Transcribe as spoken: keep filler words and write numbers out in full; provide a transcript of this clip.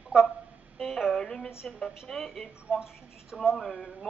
Pourquoi pas euh, le métier de papier et pour ensuite justement me